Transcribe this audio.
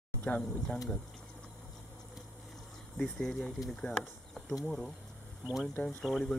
Jungle. This area it is the grass. Tomorrow morning time slowly going.